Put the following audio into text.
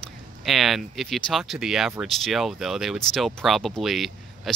And if you talk to the average Joe, though, they would still probably